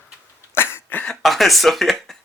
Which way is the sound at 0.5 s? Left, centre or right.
Left.